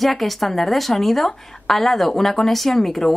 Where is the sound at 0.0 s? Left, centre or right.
Centre.